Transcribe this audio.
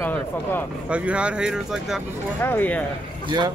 Fuck off. Have you had haters like that before? Hell yeah. Yeah?